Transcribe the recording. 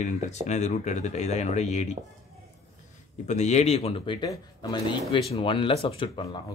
நின்றுச்சு. ஏன்னா இது ரூட் எடுத்துகிட்டு இதான் என்னோட ஏடி. இப்போ இந்த ஏடியை கொண்டு போயிட்டு நம்ம இந்த ஈக்குவேஷன் 1ல் சப்ஸ்டியூட் பண்ணலாம்.